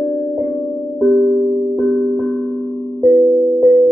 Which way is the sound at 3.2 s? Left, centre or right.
Right.